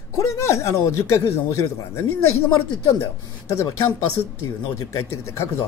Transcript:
これが10回クイズの面白いところなんだよ。みんな日の丸って言っちゃうんだよ。例えばキャンパスっていうのを10回言ってきて、角度。